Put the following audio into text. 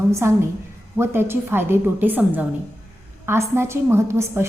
सांगणे व त्याचे फायदे तोटे समजावणे. आसनाचे महत्त्व स्पष्ट.